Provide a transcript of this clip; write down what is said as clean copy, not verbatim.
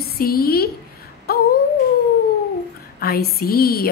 See? Oh, I see.